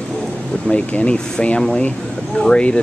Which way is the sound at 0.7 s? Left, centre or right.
Left.